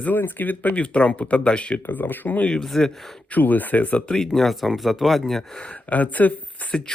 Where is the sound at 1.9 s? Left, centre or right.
Left.